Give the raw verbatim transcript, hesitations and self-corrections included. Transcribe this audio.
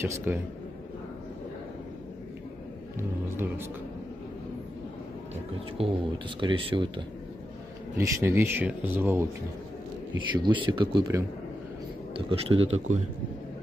Мастерская. Да, здоровско. Так, о, это скорее всего это личные вещи Заволокина. Ничего себе, какой прям. Так, а что это такое?